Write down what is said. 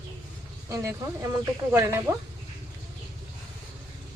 এই দেখো, এমন টুকরো করে নেব।